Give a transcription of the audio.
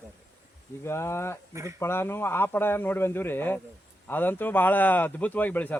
ಈಗ ಇದ್ರ ಪಡಾನು ಆ ಪಡ ನೋಡಿ ಬಂದಿವ್ರಿ. ಅದಂತೂ ಭಾಳ ಅದ್ಭುತವಾಗಿ ಬೆಳೆಸ್ಯಾರ.